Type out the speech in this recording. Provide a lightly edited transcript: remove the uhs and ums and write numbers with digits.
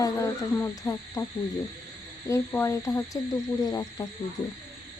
11টার মধ্যে একটা পুজো। এরপর এটা হচ্ছে দুপুরের একটা পুজো।